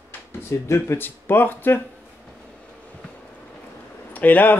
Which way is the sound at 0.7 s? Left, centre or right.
Left.